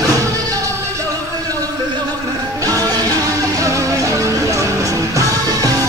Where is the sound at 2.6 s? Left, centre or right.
Right.